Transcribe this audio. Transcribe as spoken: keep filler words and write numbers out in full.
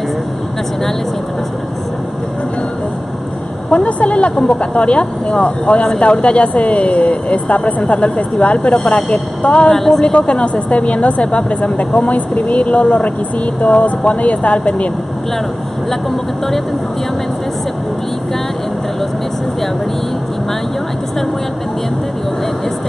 Nacionales e internacionales. ¿Cuándo sale la convocatoria? Digo, obviamente Sí. ahorita ya se está presentando el festival, pero para que todo el público que nos esté viendo sepa precisamente cómo inscribirlo, los requisitos, cuándo ya está al pendiente. Claro, la convocatoria tentativamente se publica entre los meses de abril y mayo. Hay que estar muy al pendiente, digo, este